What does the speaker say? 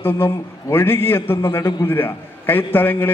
നിന്നും ഒഴുകിയെത്തുന്ന നെടുങ്കുതിര കൈത്തലങ്ങളിൽ.